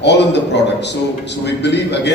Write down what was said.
All in the product. So we believe again.